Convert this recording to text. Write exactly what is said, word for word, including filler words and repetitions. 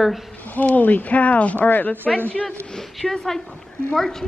Holy cow. All right, let's get in. When she was, she was like marching.